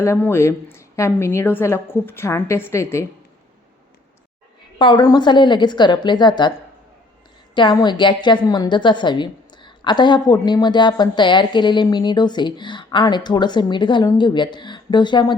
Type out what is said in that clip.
मसाल्यामुळे ह्या मिनी डोस्याला खूप छान टेस्ट येते. पावडर मसाले लगेच करपले जातात, त्यामुळे गॅसची आच मंदच असावी. आता ह्या फोडणीमध्ये आपण तयार केलेले मिनी डोसे आणि थोडंसं मीठ घालून घेऊयात. डोश्यामध्ये.